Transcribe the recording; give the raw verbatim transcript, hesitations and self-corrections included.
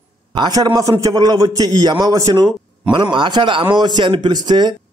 ఆషాఢ మాసం చివరిలో వచ్చే ఈ అమావాస్యను మనం ఆషాఢ అమావాస్య అని పిలిస్తే,